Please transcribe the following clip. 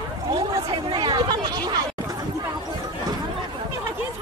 我才过来呀！你把按一下。